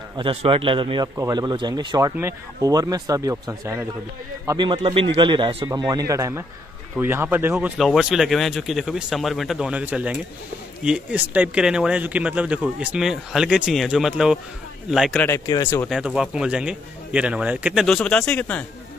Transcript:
अच्छा, sweat leather में भी आपको अवेलेबल हो जाएंगे, शॉर्ट में, ओवर में सभी ऑप्शन है ना। देखो अभी मतलब भी निकल ही रहा है, सुबह मॉर्निंग का टाइम है। तो यहाँ पर देखो कुछ लोवर्स भी लगे हुए हैं जो कि देखो भी समर विंटर दोनों के चल जाएंगे। ये इस टाइप के रहने वाले हैं जो कि मतलब देखो इसमें हल्के चाहिए जो मतलब लाइक्रा टाइप के वैसे होते हैं, तो वो आपको मिल जाएंगे। ये रहने वाला है कितने, 250 है कितना है?